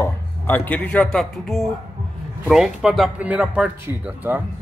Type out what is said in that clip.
Aqui ele já tá tudo pronto para dar a primeira partida, tá?